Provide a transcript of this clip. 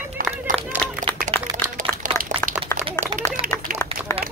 それではですね。